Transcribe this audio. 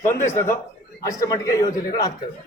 ಸ್ಪಂದಿಸ್ತದೋ ಅಷ್ಟರ ಮಟ್ಟಿಗೆ ಯೋಜನೆಗಳು ಆಗ್ತವೆ.